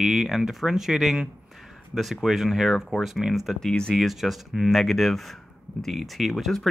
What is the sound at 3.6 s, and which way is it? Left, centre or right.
Speech, centre.